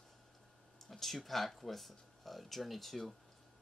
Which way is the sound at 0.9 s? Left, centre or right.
Centre.